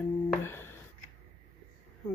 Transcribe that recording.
And